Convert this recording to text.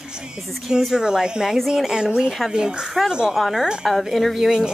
This is Kings River Life Magazine, and we have the incredible honor of interviewing